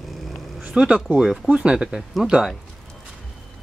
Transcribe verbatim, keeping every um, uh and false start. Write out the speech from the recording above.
Что такое? Вкусная такая? Ну дай.